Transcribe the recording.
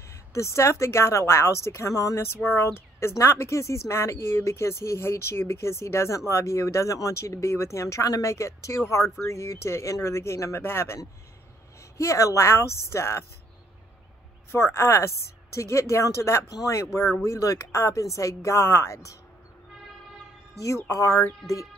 The stuff that God allows to come on this world is not because he's mad at you, because he hates you, because he doesn't love you, doesn't want you to be with him, trying to make it too hard for you to enter the kingdom of heaven. He allows stuff for us to get down to that point where we look up and say, God, you are the